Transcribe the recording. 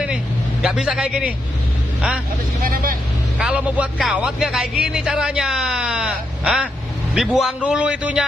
Ini nggak bisa kayak gini. Hah? Habis gimana, Pak? Kalau mau buat kawat nggak kayak gini caranya. Hah? Dibuang dulu itunya.